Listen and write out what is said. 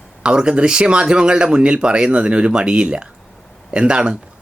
അവർക്ക് ദൃശ്യമാധ്യമങ്ങളുടെ മുന്നിൽ പറയുന്നതിനൊരു മടിയില്ല. എന്താണ്?